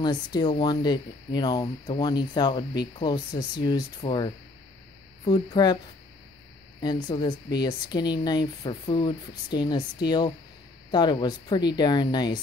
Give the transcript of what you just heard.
Steel one that, you know, the one he thought would be closest used for food prep. And so this would be a skinning knife for food, for stainless steel. Thought it was pretty darn nice.